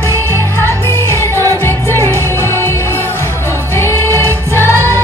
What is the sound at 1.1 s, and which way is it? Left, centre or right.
Music, left.